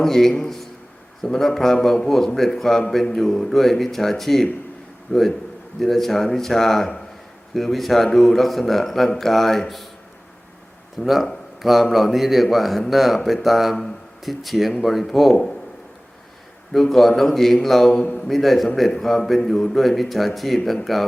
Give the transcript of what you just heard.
หญิง สมณพราหมณ์บางพวกสำเร็จความเป็นอยู่ด้วยมิจฉาชีพด้วยเดรัจฉานวิชา คือวิชาดูลักษณะร่างกาย สมณพราหมณ์เหล่านี้เรียกว่าหันหน้าไปตามทิศเฉียงบริโภค ดูก่อนน้องหญิงเราไม่ได้สำเร็จความเป็นอยู่ด้วยมิจฉาชีพดังกล่าว